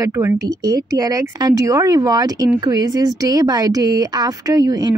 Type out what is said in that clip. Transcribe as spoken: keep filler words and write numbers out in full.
twenty-eight T R X, and your reward increases day by day after you invite.